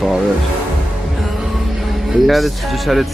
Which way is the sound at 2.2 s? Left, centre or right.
Centre.